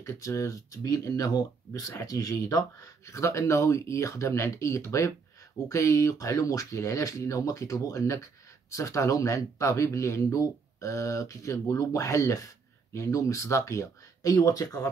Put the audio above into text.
كتبين انه بصحة جيدة، يقدر انه ياخذها من عند اي طبيب وكيوقع له مشكل. علاش؟ لأن هما كيطلبوا انك تصيفطها لهم من عند الطبيب اللي عنده كي كنقولوا محلف، اللي عنده مصداقية. اي وثيقة.